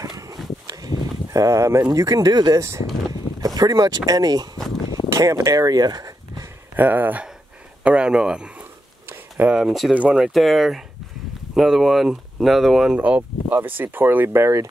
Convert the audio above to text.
And you can do this at pretty much any camp area around Moab. See, there's one right there, another one, another one, all obviously poorly buried.